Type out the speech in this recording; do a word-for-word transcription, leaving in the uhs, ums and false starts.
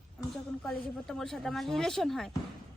আমি যখন কলেজে পড়তাম ওর সাথে আমার রিলেশন হয়।